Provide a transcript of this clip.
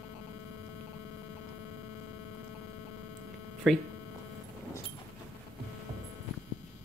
Free.